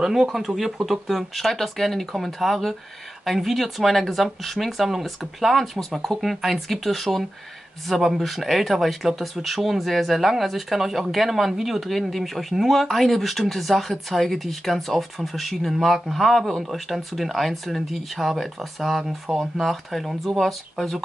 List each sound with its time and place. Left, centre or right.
0.0 s speech: centre
20.8 s speech: centre